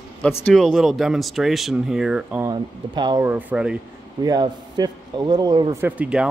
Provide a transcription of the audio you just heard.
Let's do a little demonstration here on the power of Freddi. We have a little over 50 gallons.